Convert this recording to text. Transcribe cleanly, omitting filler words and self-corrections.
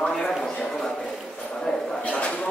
Maniera che non sia quella che è stata detta. La prima.